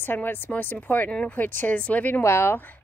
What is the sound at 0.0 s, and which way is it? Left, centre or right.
A woman's voice, left.